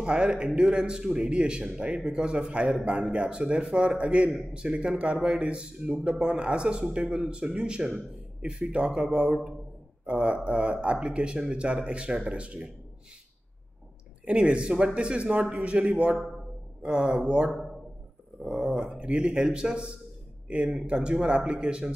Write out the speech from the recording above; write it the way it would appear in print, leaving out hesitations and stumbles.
Higher endurance to radiation, right, because of higher band gap. So therefore, again, silicon carbide is looked upon as a suitable solution if we talk about application which are extraterrestrial. Anyways, so but this is not usually what really helps us in consumer applications.